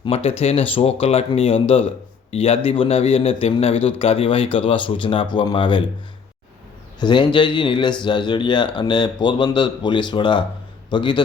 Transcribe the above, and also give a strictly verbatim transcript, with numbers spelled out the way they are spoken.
માટે થઈને સો કલાકની અંદર યાદી બનાવી અને તેમના વિરુદ્ધ કાર્યવાહી કરવા સૂચના આપવામાં આવેલ. રેન્જ આઈજી નિલેશ જાજડિયા અને પોરબંદર પોલીસ વડા ભગીરથ.